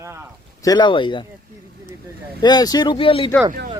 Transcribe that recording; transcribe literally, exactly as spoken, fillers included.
કેટલા હોય? એ એસી રૂપિયા લીટર.